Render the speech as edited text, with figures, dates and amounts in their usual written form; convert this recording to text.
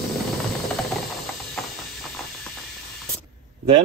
Then